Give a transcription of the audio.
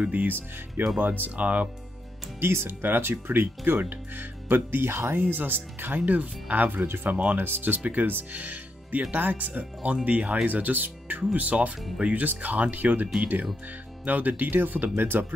These earbuds are decent, they're actually pretty good, but the highs are kind of average if I'm honest, just because the attacks on the highs are just too soft, but you just can't hear the detail. Now the detail for the mids are pretty